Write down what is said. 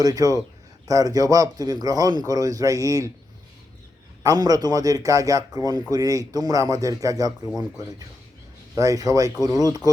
করেছ, তার জবাব তুমি গ্রহণ করো ইসরায়েল। আমরা তোমাদেরকে আগে আক্রমণ করি নেই, তোমরা আমাদেরকে আগে আক্রমণ করেছ। তাই সবাইকে অনুরোধ।